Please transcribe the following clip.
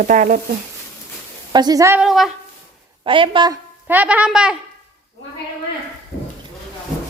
ตารถ ไปสิใช่ไปลูกไป ไปเอ็มไปแพ้ไปห้ามไป ลงมาแพ้ลงมา